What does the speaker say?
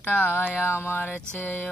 আমার চেয়ে।